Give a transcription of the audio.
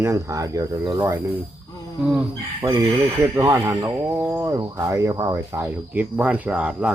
ยังหาเดียวแต่ละ 100 พอดีก็เลยคิดไปฮอดหั่น โอ้ย ผู้ขายอย่าพาไปตาย ธุรกิจบ่ทันสะอาดล้าง